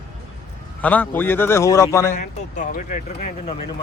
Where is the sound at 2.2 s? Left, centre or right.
Left.